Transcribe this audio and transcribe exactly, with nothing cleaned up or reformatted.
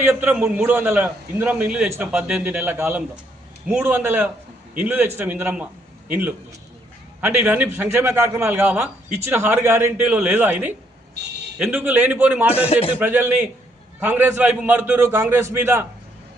చెప్తున్నాం, మూడు మూడు వందల ఇందిరమ్మ ఇండ్లు తెచ్చినాం పద్దెనిమిది నెలల కాలంలో. మూడు వందల ఇండ్లు తెచ్చినాం ఇందిరమ్మ ఇండ్లు. అంటే ఇవన్నీ సంక్షేమ కార్యక్రమాలు కావా? ఇచ్చిన ఆరు గ్యారెంటీలో లేదా ఇది? ఎందుకు లేనిపోని మాటలు చెప్పి ప్రజల్ని కాంగ్రెస్ వైపు మరుతురు, కాంగ్రెస్ మీద?